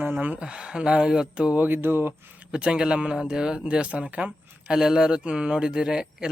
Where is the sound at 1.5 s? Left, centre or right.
Right.